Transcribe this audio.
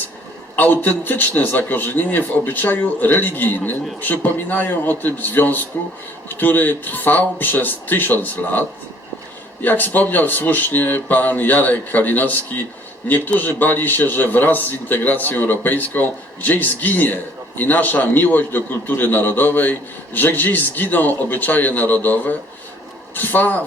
Autentyczne zakorzenienie w obyczaju religijnym przypominają o tym związku, który trwał przez 1000 lat. Jak wspomniał słusznie pan Jarek Kalinowski, niektórzy bali się, że wraz z integracją europejską gdzieś zginie i nasza miłość do kultury narodowej, że gdzieś zginą obyczaje narodowe. Trwa.